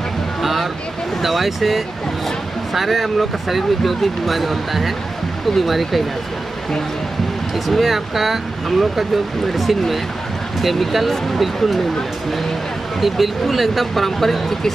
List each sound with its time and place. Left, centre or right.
0.4 s a sound: centre
1.2 s speech: centre
7.5 s speech: centre
13.0 s speech: centre